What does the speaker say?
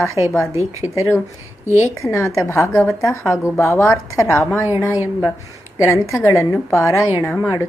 ಸಾಹೇಬ ದೀಕ್ಷಿತರು ಏಕನಾಥ ಭಾಗವತ ಹಾಗೂ ಭಾವಾರ್ಥ ರಾಮಾಯಣ ಎಂಬ ಗ್ರಂಥಗಳನ್ನು ಪಾರಾಯಣ.